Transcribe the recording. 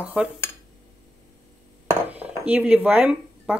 И вливаем по